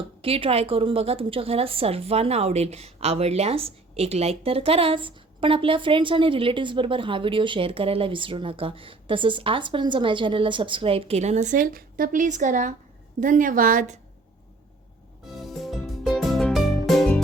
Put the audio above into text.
नक्की ट्राय करून बघा, तुमच्या घरात सर्वांना आवडेल. आवडल्यास एक लाईक तर कराच, पण आपल्या फ्रेंड्स आणि रिलेटिव्सबरोबर हा व्हिडिओ शेअर करायला विसरू नका. तसंच आजपर्यंत माझ्या चॅनलला सबस्क्राईब केलं नसेल तर प्लीज करा. धन्यवाद.